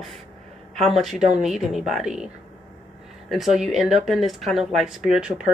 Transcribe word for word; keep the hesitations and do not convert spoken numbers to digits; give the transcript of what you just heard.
How much you don't need anybody. And so you end up in this kind of like spiritual